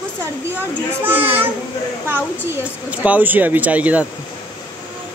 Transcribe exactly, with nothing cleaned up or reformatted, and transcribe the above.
सर्दी और जूस पीना है, पाउच ही है उसको। पाउच ही अभी चाय के साथ।